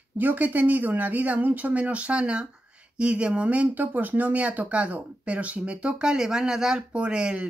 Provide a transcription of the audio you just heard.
Yo que he tenido una vida mucho menos sana y de momento pues no me ha tocado, pero si me toca le van a dar por el.